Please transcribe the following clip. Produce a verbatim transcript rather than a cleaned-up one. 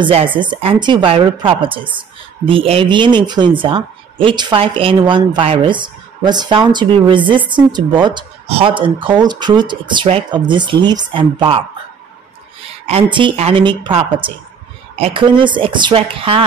Possesses antiviral properties. The avian influenza H five N one virus was found to be resistant to both hot and cold crude extract of these leaves and bark. Anti-anemic property. Aqueous extract has